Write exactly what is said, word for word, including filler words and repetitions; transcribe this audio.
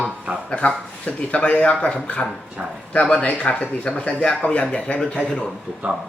ครับ นะครับ สติสัมปชัญญะก็สำคัญ ใช่ ถ้าวันไหนขาดสติสัมปชัญญะก็พยายามอย่าใช้รถใช้ถนน ถูกต้อง